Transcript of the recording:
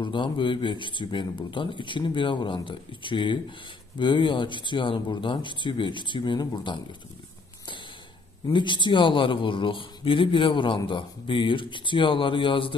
Buradan, böyük B, kiçik B-ni buradan. 2-ni 1-ə vuranda 2, böyük A, kiçik A-nı buradan, kiçik B, kiçik B-ni buradan götürdük. İndi kiçik A-ları vururuq. 1-i 1-ə vuranda 1, kiçik A-ları yazdıq.